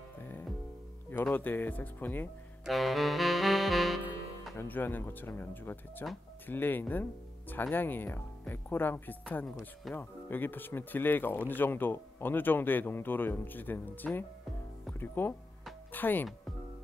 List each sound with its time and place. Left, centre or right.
1.3 s speech: left
2.6 s music: centre
4.6 s speech: left